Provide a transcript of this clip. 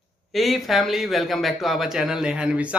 Hey family, welcome back to our channel Neha and Vishal.